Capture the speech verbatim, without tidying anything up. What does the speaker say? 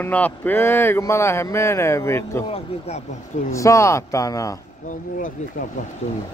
Nappi. Ei kun mä lähden menee vittu. On mullakin tapahtunut. Saatana. On mullakin tapahtunut.